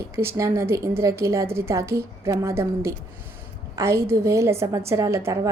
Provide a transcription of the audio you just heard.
కృష్ణానది ఇంద్రకీలాద్రి తాకి ప్రమాదం ఉంది. 5000 సంవత్సరాల తర్వాత.